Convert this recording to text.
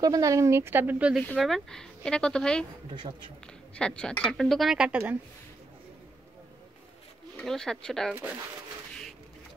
করবেন, তাহলে নেক্সট আপডেটগুলো দেখতে পারবেন। এটা কত ভাই? এটা 700। 700। আচ্ছা, আপনার দোকানে কাটটা দেন। এগুলো 700 টাকা করে।